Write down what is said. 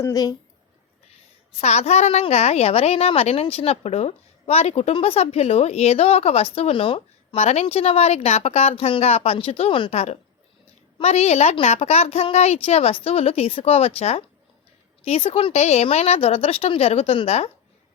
సాధారణంగా ఎవరైనా మరణించినప్పుడు వారి కుటుంబ సభ్యులు ఏదో ఒక వస్తువును మరణించిన వారి జ్ఞాపకార్థంగా పంచుతూ ఉంటారు. మరి ఇలా జ్ఞాపకార్థంగా ఇచ్చే వస్తువులు తీసుకోవచ్చా? తీసుకుంటే ఏమైనా దురదృష్టం జరుగుతుందా?